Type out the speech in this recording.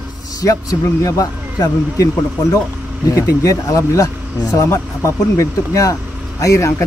Siap sebelumnya Pak, sudah membuat pondok-pondok di ketinggian, alhamdulillah selamat apapun bentuknya air yang akan.